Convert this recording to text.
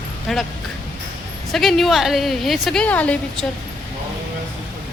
धडक. सगळे न्यू आले, हे सगळे आले पिक्चर.